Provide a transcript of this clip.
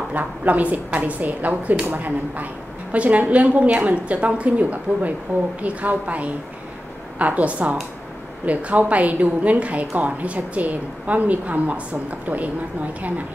รับเรามีสิทธิ์ปฏิเสธแล้วก็คืนกรมธรรม์นั้นไป เพราะฉะนั้นเรื่องพวกนี้มันจะต้องขึ้นอยู่กับผู้บริโภคที่เข้าไป ตรวจสอบ หรือเข้าไปดูเงื่อนไขก่อนให้ชัดเจนว่ามีความเหมาะสมกับตัวเองมากน้อยแค่ไหน